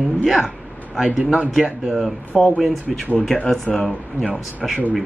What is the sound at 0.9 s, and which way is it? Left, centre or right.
Speech, right.